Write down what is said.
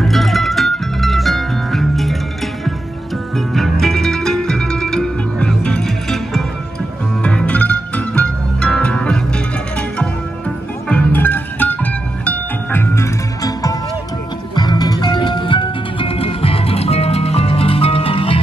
(no speech)